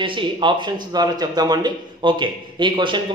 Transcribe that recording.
చేసి ఆప్షన్స్ ద్వారా చెప్దామండి. ఓకే, ఈ క్వశ్చన్కి.